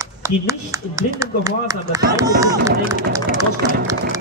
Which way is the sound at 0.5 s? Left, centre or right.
Centre.